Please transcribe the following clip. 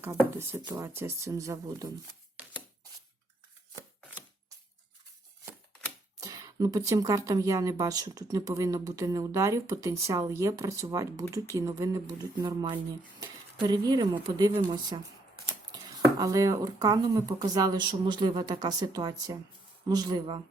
Яка буде ситуація з цим заводом? Ну, по цим картам я не бачу, тут не повинно бути не ударів, потенціал є, працювати будуть і новини будуть нормальні. Перевіримо, подивимося. Але аркануми показали, що можлива така ситуація. Можлива.